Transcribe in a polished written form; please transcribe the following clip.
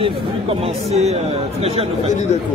Vu commencer très jeune, en fait.